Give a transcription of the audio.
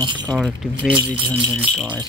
চমৎকার একটি baby ঝুনঝুনি toy.